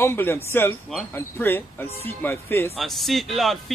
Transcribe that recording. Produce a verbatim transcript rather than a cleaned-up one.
Humble themselves What? And pray and seek my face. And seek the Lord.